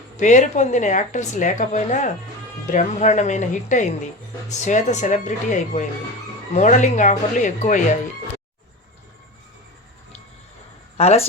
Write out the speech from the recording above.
పేరు పొందిన యాక్టర్స్ లేకపోయినా బ్రహ్మాండమైన హిట్ అయింది. శ్వేత సెలబ్రిటీ అయిపోయింది. మోడలింగ్ ఆఫర్లు ఎక్కువయ్యాయి. అలసి.